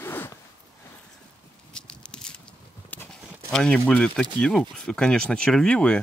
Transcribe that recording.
Они были такие, ну, конечно, червивые.